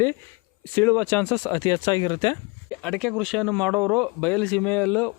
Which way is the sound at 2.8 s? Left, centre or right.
Centre.